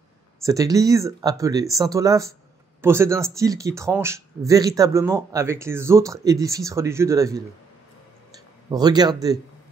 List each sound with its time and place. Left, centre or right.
0.4 s speech: centre
8.6 s speech: centre